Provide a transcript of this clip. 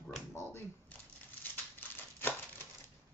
Grimaldi.